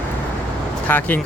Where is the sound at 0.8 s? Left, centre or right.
Left.